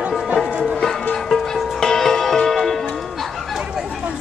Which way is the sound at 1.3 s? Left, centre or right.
Centre.